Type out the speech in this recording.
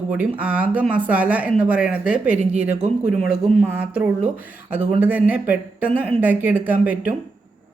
പൊടിയും. ആകെ മസാല എന്ന് പറയണത് പെരിഞ്ജീരകവും കുരുമുളകും മാത്രമേ ഉള്ളൂ. അതുകൊണ്ട് തന്നെ പെട്ടെന്ന് ഉണ്ടാക്കിയെടുക്കാൻ പറ്റും.